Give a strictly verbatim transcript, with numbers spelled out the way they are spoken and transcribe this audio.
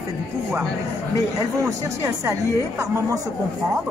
Du pouvoir. Mais elles vont chercher à s'allier, par moments se comprendre.